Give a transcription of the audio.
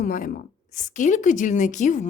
Скільки дільників